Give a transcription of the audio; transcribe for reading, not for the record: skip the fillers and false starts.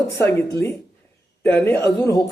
सांगितली. त्याने अजून.